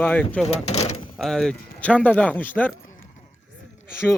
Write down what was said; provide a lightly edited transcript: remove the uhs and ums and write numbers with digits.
Gayet çoban. Çanta takmışlar. Şu.